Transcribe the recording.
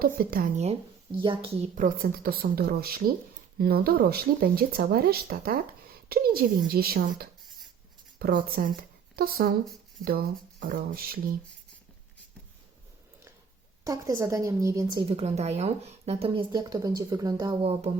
To pytanie, jaki procent to są dorośli? No dorośli będzie cała reszta, tak? Czyli 90% to są dorośli. Tak te zadania mniej więcej wyglądają. Natomiast jak to będzie wyglądało, bo